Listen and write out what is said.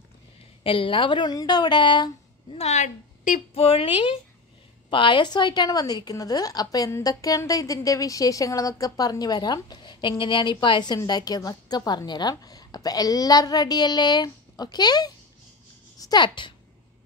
എല്ലാവരും ഉണ്ടോ അവിടെ? ഇന്ന് അടിപൊളി പായസമായിട്ടാണ് വന്നിരിക്കുന്നത്. അപ്പോൾ എന്തൊക്കെയുണ്ട് ഇതിന്റെ വിശേഷങ്ങളെന്നൊക്കെ പറഞ്ഞു വരാം. എങ്ങനെയാണ് ഈ പായസം ഉണ്ടാക്കിയതെന്നൊക്കെ പറഞ്ഞുതരാം. അപ്പോൾ എല്ലാവരും റെഡിയല്ലേ? Okay, start.